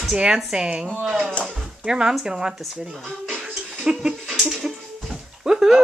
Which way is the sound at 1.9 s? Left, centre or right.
Centre.